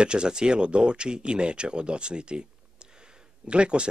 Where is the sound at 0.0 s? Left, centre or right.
Right.